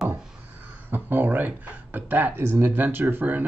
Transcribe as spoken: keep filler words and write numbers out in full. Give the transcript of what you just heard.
All right, but that is an adventure for another.